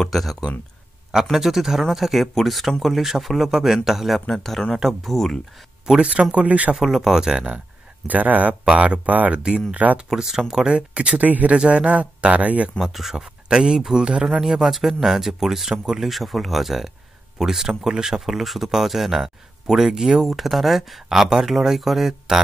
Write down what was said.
করতে থাকুন। আপনার যদি ধারণা থাকে পরিশ্রম করলেই সাফল্য পাবেন, তাহলে আপনার ধারণাটা ভুল। পরিশ্রম করলেই সাফল্য পাওয়া যায় না। যারা বারবার দিন রাত পরিশ্রম করে, কিছুতেই হেরে যায় না, তারাই একমাত্র সফল। তাই এই ভুল ধারণা নিয়ে বাঁচবেন না যে পরিশ্রম করলেই সফল হওয়া যায়। পরিশ্রম করলে সাফল্য শুধু পাওয়া যায় না, পড়ে গিয়েও উঠে দাঁড়ায়, আবার লড়াই করে।